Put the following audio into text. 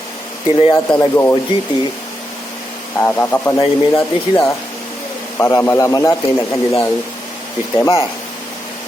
Sila yata nag-OJT. Kakapanayamin natin sila para malaman natin ang kanilang sistema.